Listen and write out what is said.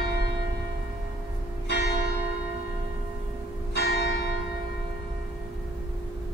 (no speech)